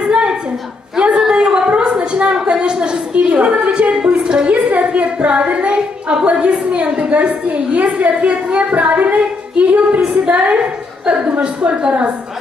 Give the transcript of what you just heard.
Знаете, я задаю вопрос, начинаем, конечно же, с Кирилла. Кирилл отвечает быстро. Если ответ правильный, аплодисменты гостей. Если ответ неправильный, Кирилл приседает. Как думаешь, сколько раз?